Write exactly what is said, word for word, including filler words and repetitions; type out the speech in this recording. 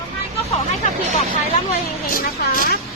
ให้ก็ขอให้ขับขี่ปลอดภัยร่ำรวยเฮงๆนะคะ